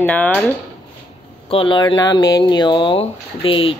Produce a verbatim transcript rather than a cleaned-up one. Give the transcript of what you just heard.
Final color namin yung beige.